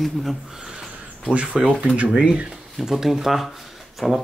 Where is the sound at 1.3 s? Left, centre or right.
Right.